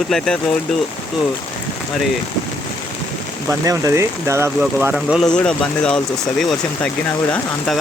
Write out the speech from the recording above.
అయితే రోడ్డుకు మరి బందే ఉంటుంది. దాదాపుగా ఒక వారం రోజులు కూడా బంద్ కావాల్సి వస్తుంది. వర్షం తగ్గినా కూడా అంతగా.